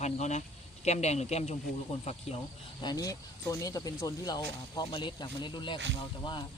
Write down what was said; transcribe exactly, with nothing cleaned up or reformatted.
พันธุ์เขานะ แก้มแดงหรือแก้มชมพูทุกคนฝักเขียว แต่อันนี้โซนนี้จะเป็นโซนที่เราอ่าเพาะเมล็ดจากเมล็ดรุ่นแรกของเราแต่ว่า